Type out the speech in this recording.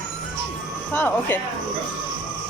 Ha, okey.